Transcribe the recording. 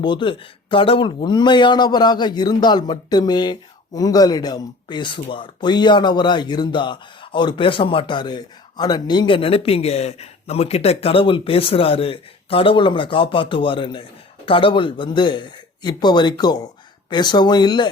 போது கடவுள் உண்மையானவராக இருந்தால் மட்டுமே உங்களிடம் பேசுவார். பொய்யானவராக இருந்தா அவர் பேச மாட்டாரு. ஆனா நீங்க நினைப்பீங்க, நம்ம கிட்ட கடவுள் பேசுறாரு, கடவுள் நம்மளை காப்பாத்துவாருன்னு. கடவுள் இப்போ வரைக்கும் பேசவும் இல்லை.